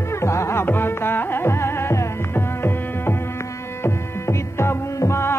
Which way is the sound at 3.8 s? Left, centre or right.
Left.